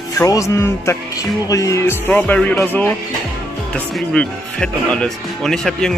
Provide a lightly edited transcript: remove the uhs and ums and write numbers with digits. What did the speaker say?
Frozen Daiquiri Strawberry oder so. Das ist übel fett und alles. Und ich habe irgendwie.